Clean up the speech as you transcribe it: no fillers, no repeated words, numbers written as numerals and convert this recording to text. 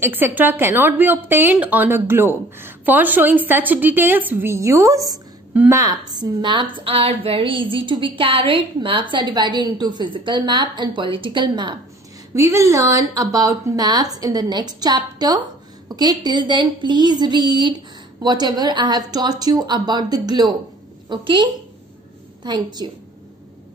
Etc. cannot be obtained on a globe. For showing such details, we use maps. Maps are very easy to be carried. Maps are divided into physical map and political map. We will learn about maps in the next chapter. Okay, till then, please read whatever I have taught you about the globe. Okay, thank you.